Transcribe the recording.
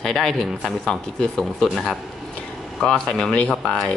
ช้ได้ถึง 32 กิกคือสูงสุดนะครับ ก็ใส่ memory เข้าไป